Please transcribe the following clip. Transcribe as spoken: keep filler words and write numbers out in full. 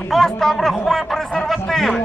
Хтось там рахує презервативи.